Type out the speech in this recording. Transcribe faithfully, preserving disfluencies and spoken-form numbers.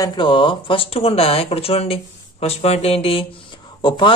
దాంట్లో ఫస్ట్ కూడా ఇక్కడ చూడండి, ఫస్ట్ పాయింట్ ఏంటి? ఉపాధి.